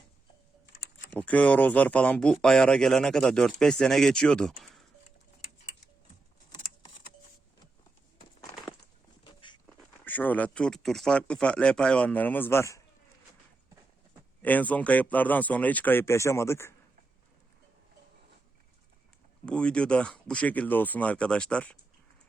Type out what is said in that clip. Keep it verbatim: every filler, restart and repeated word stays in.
O köy horozları falan bu ayara gelene kadar dört beş sene geçiyordu. Şöyle tur tur farklı farklı hep hayvanlarımız var. En son kayıplardan sonra hiç kayıp yaşamadık. Bu videoda bu şekilde olsun arkadaşlar.